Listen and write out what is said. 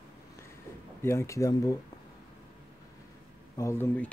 Bianchi'den bu aldığım bu iki.